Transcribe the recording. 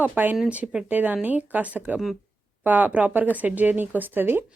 పైనుంచి పెట్టేదాన్ని కాస్త ప్రాపర్గా సెట్ చేయనీకి వస్తుంది.